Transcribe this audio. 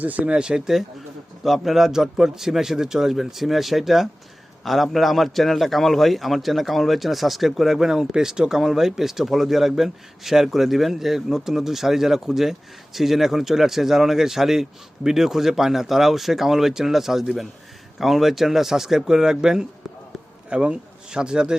সিমিয়া শাড়িতে। তো আপনারা ঝটপট সিমিয়া শাড়িতে চলে আসবেন, সিমিয়া শাড়িটা। আর আপনারা আমার চ্যানেলটা কামাল ভাই, আমার চ্যানেল কামাল ভাই চ্যানেল সাবস্ক্রাইব করে রাখবেন এবং পেজটাও কামাল ভাই পেজটাও ফলো দিয়ে রাখবেন, শেয়ার করে দিবেন। যে নতুন নতুন শাড়ি যারা খুঁজে, সিজন এখন চলে আসছে, যারা অনেকে শাড়ি ভিডিও খুঁজে পায় না, তারা অবশ্যই কামাল ভাই চ্যানেলটা সার্চ দিবেন, কামাল ভাই চ্যানেলটা সাবস্ক্রাইব করে রাখবেন এবং সাথে সাথে।